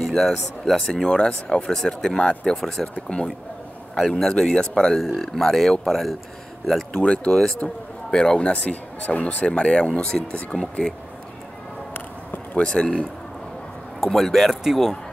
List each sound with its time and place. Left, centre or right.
0.0 s speech: centre
1.0 s a man's voice: centre
4.0 s speech: centre
6.6 s a sound: centre
7.0 s a man's voice: left
12.5 s speech: centre
14.0 s speech: centre